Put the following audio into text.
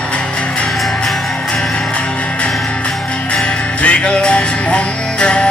Take along some homegrown.